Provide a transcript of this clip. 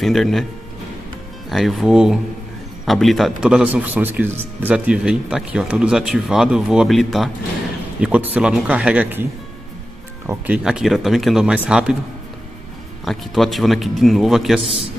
Defender, né? Aí eu vou habilitar todas as funções que desativei. Tá aqui, ó, tudo desativado. Eu vou habilitar enquanto o celular não carrega aqui. Ok, aqui, galera, tá vendo que andou mais rápido? Aqui, tô ativando aqui de novo aqui as.